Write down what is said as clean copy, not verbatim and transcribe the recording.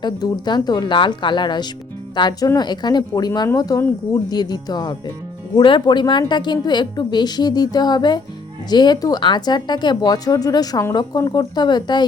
একটা দুর্দান্ত লাল কালার আসবে। তার জন্য এখানে পরিমাণ মতন গুড় দিয়ে দিতে হবে। গুড়ের পরিমাণটা কিন্তু একটু বেশি দিতে হবে, যেহেতু আচারটাকে বছর জুড়ে সংরক্ষণ করতে হবে, তাই।